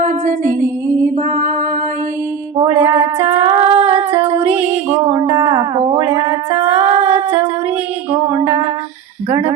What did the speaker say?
राजने बाई. पोळ्याचा चौरी गोंडा, पोळ्याचा चौरी गोंडा.